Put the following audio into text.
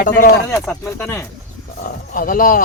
ಸತ್ ಮೇಲೆ ತಾನೆ. ಅದೆಲ್ಲ.